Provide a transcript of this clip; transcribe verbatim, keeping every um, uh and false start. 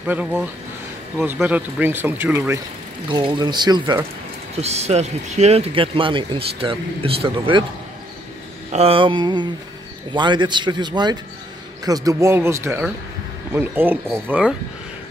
Better was, it was better to bring some jewelry, gold and silver, to sell it here to get money instead instead of it. Um, why that street is wide? Because the wall was there, went all over.